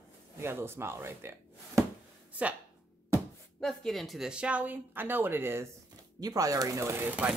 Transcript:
You got a little smile right there. So let's get into this, shall we? I know what it is. You probably already know what it is by